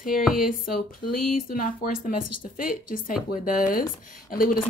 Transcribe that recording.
Sagittarius. So please do not force the message to fit. Just take what does and leave what does.